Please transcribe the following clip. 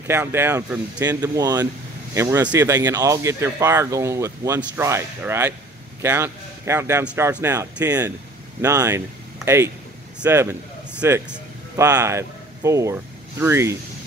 Count down from 10 to 1, and we're going to see if they can all get their fire going with one strike, all right? Countdown starts now. 10, 9, 8, 7, 6, 5, 4, 3,